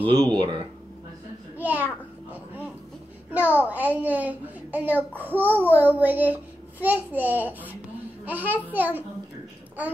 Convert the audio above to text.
Blue water. Yeah. No, and the cool water with the fishes. It has some.